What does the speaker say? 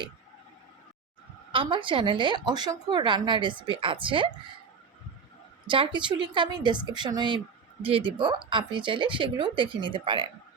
আমার চ্যানেলে অসংখ্য রান্নার রেসিপি আছে, যার কিছু লিঙ্ক আমি ডেসক্রিপশনে দিয়ে দিব, আপনি চাইলে সেগুলো দেখে নিতে পারেন।